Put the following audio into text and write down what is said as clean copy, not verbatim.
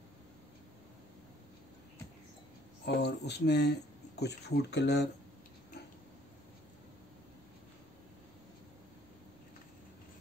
और उसमें कुछ फूड कलर।